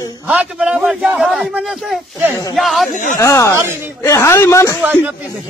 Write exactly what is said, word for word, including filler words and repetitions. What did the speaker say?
हाथ बराबर या हारी मने से या हाथ। हां, ए हारी मन।